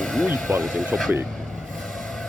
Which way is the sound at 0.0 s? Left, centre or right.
Centre.